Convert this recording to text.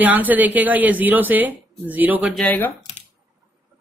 ध्यान से देखिएगा, ये 0 से 0 कट जाएगा।